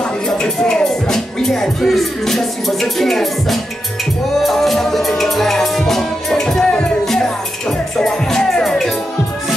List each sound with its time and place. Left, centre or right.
0.4 s music: centre